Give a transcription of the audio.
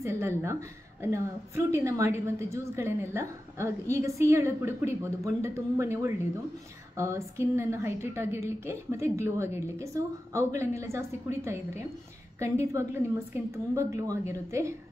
ಎಲ್ಲ ಫ್ರೂಟಿಂದ ಮಾಡಿರುವಂಥ ಜ್ಯೂಸ್ಗಳನ್ನೆಲ್ಲ ಈಗ ಸಿಹಿಯೆಲ್ಲ ಕೂಡ ಕುಡಿಬೋದು. ಬೊಂಡ ತುಂಬಾ ಒಳ್ಳೆಯದು ಸ್ಕಿನ್ನನ್ನು ಹೈಡ್ರೇಟ್ ಆಗಿಡಲಿಕ್ಕೆ ಮತ್ತು ಗ್ಲೋ ಆಗಿಡಲಿಕ್ಕೆ. ಸೊ ಅವುಗಳನ್ನೆಲ್ಲ ಜಾಸ್ತಿ ಕುಡಿತಾ ಇದ್ದರೆ ಖಂಡಿತವಾಗ್ಲೂ ನಿಮ್ಮ ಸ್ಕಿನ್ ತುಂಬ ಗ್ಲೋ ಆಗಿರುತ್ತೆ.